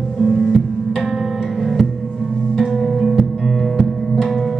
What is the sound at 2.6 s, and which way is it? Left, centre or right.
Music, centre.